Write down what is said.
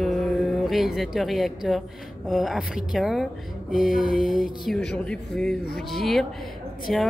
Réalisateurs et acteurs africains et qui aujourd'hui pouvaient vous dire, tiens,